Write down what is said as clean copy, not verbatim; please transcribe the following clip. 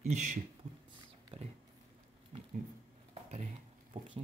Ixi, putz, peraí. Peraí, um pouquinho.